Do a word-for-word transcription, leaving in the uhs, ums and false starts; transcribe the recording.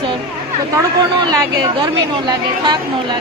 તો તડકો ન લાગે, ગરમી ન લાગે, થાક ન લાગે.